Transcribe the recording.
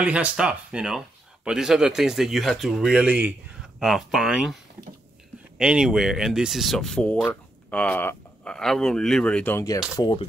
Has stuff, you know. But these are the things that you have to really find anywhere. And this is a 4. I will literally don't get 4.